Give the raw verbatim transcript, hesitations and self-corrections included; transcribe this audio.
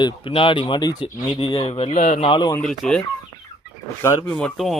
பின்னாடி மாட்டிக்கிச்சு. மீதி வெள்ளை நாளும் வந்துருச்சு, கருப்பி மட்டும்.